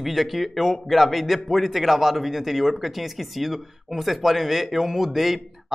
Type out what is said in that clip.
Vídeo aqui eu gravei depois de ter gravado o vídeo anterior, porque eu tinha esquecido. Como vocês podem ver, eu mudei.